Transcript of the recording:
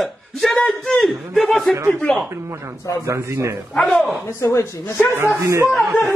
Je l'ai dit devant ce petit blanc. Dans une heure. Alors, que ça soit.